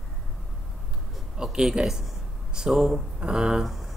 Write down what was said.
Okay guys, so.